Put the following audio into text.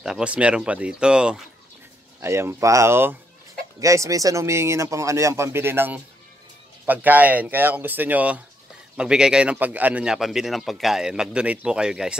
Tapos meron pa dito. Ayan pa, oh. Guys, minsan humihingi ng pang ano yan, pambili ng pagkain. Kaya kung gusto nyo, magbigay kayo ng pambili ng pagkain. Mag-donate po kayo, guys.